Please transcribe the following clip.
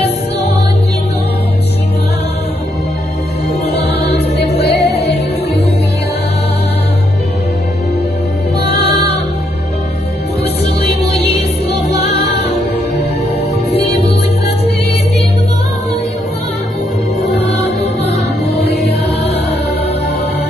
Безсонні ночі, мам, мам, тебе люблю я. Мам, почуй мої слова, і будь завжди зі мною, мам, мамо, мамо моя.